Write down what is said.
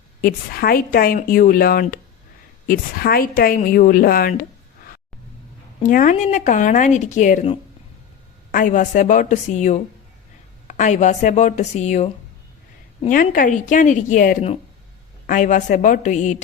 It's high time you learned. It's high time you learned. ഞാൻ നിന്നെ കാണാനിരിക്കുകയായിരുന്നു. I was about to see you. I was about to see you. ഞാൻ കഴിക്കാനിരിക്കുകയായിരുന്നു. I was about to eat.